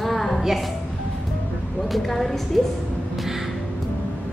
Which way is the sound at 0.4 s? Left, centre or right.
Centre.